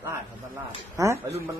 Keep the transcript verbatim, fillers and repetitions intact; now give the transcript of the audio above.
ลาดครับบ้านลาด ฮะ วัยรุ่นบ้าน